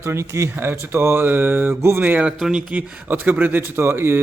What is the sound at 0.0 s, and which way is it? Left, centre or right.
A man's voice, right.